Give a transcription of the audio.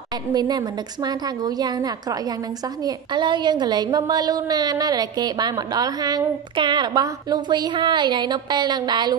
Admin ណែមិននឹកស្មានថាហ្គូយ៉ាងណាអាក្រក់យ៉ាងហ្នឹងសោះនេះ។ ឥឡូវយើងក៏លេចមកមើលលូណាណាដែលគេបានមកដល់ហាងផ្ការបស់លូហ្វីហើយ ហើយនៅពេលហ្នឹងដែរ។